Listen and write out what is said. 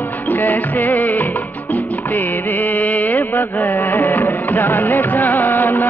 कैसे तेरे बगैर जाने जाना।